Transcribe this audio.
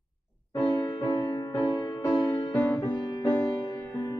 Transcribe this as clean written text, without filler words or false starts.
(no speech)